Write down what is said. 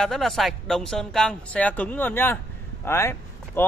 Rất là sạch, đồng sơn căng, xe cứng luôn nhá. Đấy. Có.